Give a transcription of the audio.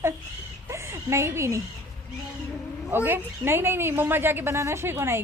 नहीं पीनी। ओके, नहीं नहीं नहीं, मम्मा जाके बनाना शेक बनाएगी।